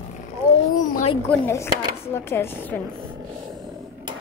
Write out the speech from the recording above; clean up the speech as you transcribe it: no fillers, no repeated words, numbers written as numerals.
Oh my goodness, guys, look at this.